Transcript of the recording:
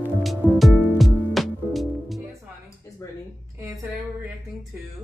Hey, it's Lonnie. It's Brittany. And today we're reacting to